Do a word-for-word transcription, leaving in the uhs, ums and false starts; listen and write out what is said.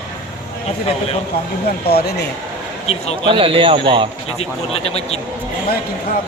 เขาจะได้ไปคนของที่เพื่อนต่อได้นี่ กินเขาก่อน นั่นแหละเลี้ยวบ่ หรือสิคนแล้วจะมากิน ไม่กินข้าว